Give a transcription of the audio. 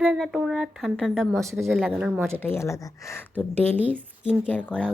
ঠান্ডা টোনার, ঠান্ডা ঠান্ডা ময়শ্চারাইজার লাগানোর মজাটাই আলাদা। তো daily skin care করা।